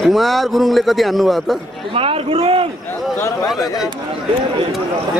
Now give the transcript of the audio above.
कुमार गुरुङले कति हान्नुभयो त? कुमार गुरुङ।